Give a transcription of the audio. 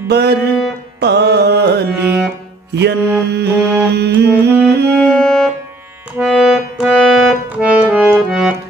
बर पालियन।